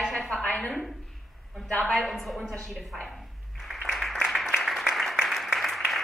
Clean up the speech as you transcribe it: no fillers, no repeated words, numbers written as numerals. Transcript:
Vereinen und dabei unsere Unterschiede feiern.